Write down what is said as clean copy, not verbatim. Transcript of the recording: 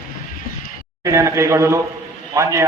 ಕೈಗೊಳ್ಳಲು ಮಾನ್ಯ.